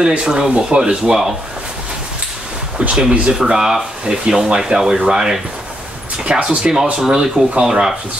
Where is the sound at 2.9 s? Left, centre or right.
Right.